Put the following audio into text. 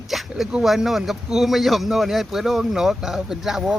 จ้ะ แล้วกูว่านอนกับกูไม่ยอมนอนเนี่ย เปิดห้องนอกแล้วเป็นสาวห้อง